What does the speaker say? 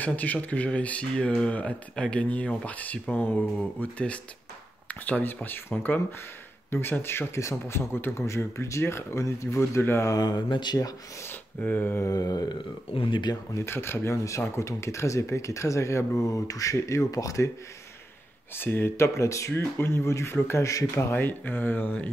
C'est un t-shirt que j'ai réussi à gagner en participant au test sur avissportif.com. Donc c'est un t-shirt qui est 100% coton comme je peux le dire. Au niveau de la matière, on est bien, on est très très bien. On est sur un coton qui est très épais, qui est très agréable au toucher et au porter. C'est top là-dessus. Au niveau du flocage, c'est pareil.